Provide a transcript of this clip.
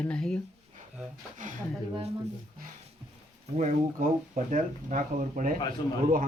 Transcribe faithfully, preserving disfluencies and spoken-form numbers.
હું એવું કહું પટેલ, ના ખબર પડે થોડું.